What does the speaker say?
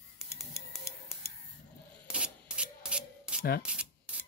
Đó.